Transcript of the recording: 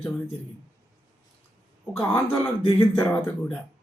అనేది జరిగింది. ఒక ఆందోళనకు దిగిన తర్వాత కూడా.